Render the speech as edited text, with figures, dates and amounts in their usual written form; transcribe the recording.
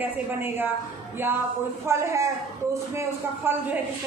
कैसे बनेगा, या कोई फल है तो उसमें उसका फल जो है किस।